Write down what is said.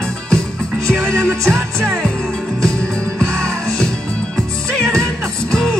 Hear it in the churches. See it in the schools.